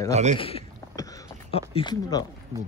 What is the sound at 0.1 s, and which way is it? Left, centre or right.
Speech, right.